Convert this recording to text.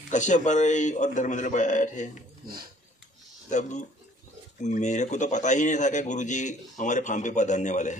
कश्यप भाई और धर्मेंद्र भाई आए थे, तब मेरे को तो पता ही नहीं था कि गुरुजी हमारे फार्म पे पधारने वाले हैं।